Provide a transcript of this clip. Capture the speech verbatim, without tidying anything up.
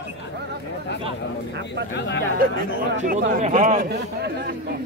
Tirou o nome errado.